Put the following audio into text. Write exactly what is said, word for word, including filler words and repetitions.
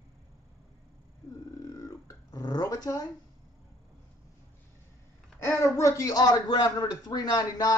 Luc Robitaille. And a rookie autograph number to three ninety-nine.